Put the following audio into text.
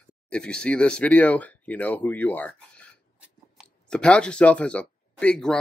If you see this video, you know who you are. The pouch itself has a big